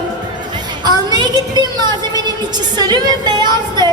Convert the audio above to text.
Almaya gittiğim malzemenin içi sarı ve beyazdı.